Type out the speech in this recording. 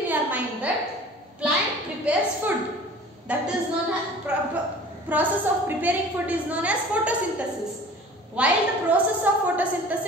In your mind that plant prepares food. That is known as process of preparing food is known as photosynthesis. While the process of photosynthesis.